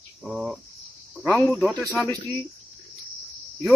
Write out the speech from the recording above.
Rangbuल धोत्रे समष्टि। यो।